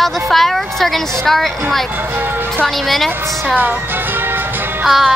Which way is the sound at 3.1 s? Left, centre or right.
Right.